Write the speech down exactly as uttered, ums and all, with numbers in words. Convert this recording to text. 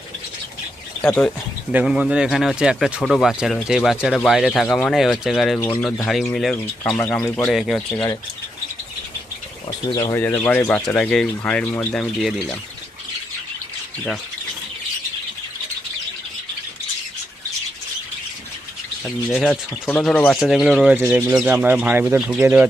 এত দেখুন বন্ধুরা, এখানে হচ্ছে একটা ছোট বাচ্চা রয়েছে। এই বাচ্চাটা বাইরে থাকা মানে হচ্ছে গাড়ি অন্য ধাড়ি মিলে কামড়া কামড়ি করে একে হচ্ছে গাড়ি অসুবিধা হয়ে যেতে পারে। বাচ্চাটাকে এই ভাঁড়ের মধ্যে আমি দিয়ে দিলাম। যা এছাড়া ছোটো ছোটো বাচ্চা যেগুলো রয়েছে, যেগুলোকে আমরা ভাঁড়ের ভিতরে ঢুকিয়ে দেওয়ার।